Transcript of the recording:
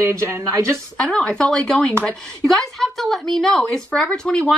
And I don't know, I felt like going, but you guys have to let me know, is Forever 21